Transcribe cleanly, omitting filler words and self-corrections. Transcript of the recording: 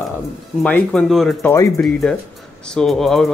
Mic வந்து ஒரு டாய் breeder. So அவர்.